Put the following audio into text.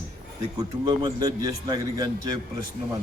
ते कुटुंबामधल्या ज्येष्ठ नागरिकांचे प्रश्न.